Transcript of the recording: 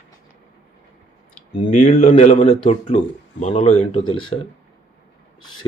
నీళ్లు నిలవని తొట్లు మనలో ఏంటో తెలుసా?